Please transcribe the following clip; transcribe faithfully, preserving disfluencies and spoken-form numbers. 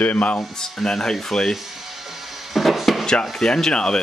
Doing mounts, and then hopefully jack the engine out of it.